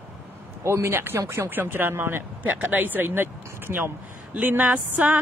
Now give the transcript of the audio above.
អូមានអ្នកខ្ញុំច្រើនមកនេះភក្តីស្រីនិចខ្ញុំលីណាសា។